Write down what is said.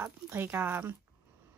Like.